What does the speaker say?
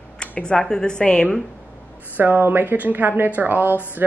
Exactly the same. So my kitchen cabinets are all